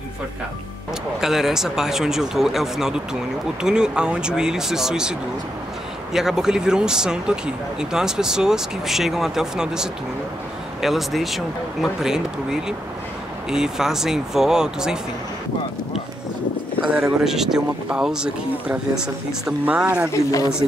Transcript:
Enforcado. Galera, essa parte onde eu tô é o final do túnel. O túnel aonde o Willy se suicidou. E acabou que ele virou um santo aqui. Então as pessoas que chegam até o final desse túnel, elas deixam uma prenda pro Willy e fazem votos, enfim. Galera, agora a gente deu uma pausa aqui pra ver essa vista maravilhosa.